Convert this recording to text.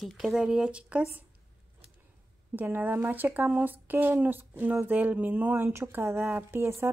Así quedaría, chicas. Ya nada más checamos que nos dé el mismo ancho cada pieza.